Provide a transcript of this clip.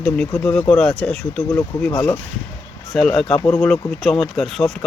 একদম নিখুঁতভাবে করা আছে। সুতোগুলো খুবই ভালো, কাপড়গুলো খুবই চমৎকার, সফট।